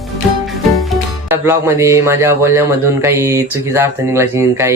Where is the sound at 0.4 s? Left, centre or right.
Centre.